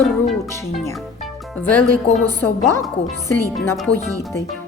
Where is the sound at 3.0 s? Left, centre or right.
Left.